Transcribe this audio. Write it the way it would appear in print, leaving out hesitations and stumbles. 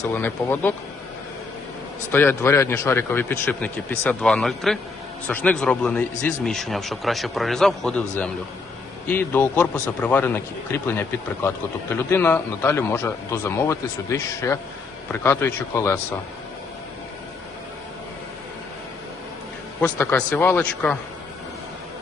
Посилений поводок. Стоять дворядні шарикові підшипники 5203. Сошник зроблений зі зміщенням, щоб краще прорізав, входив в землю. І до корпусу приварене кріплення під прикатку. Тобто людина надалі може дозамовити сюди ще прикатуючі колеса. Ось така сівалочка.